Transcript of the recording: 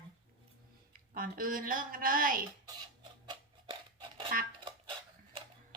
ก่อนอื่นเริ่มกันเลย ตัด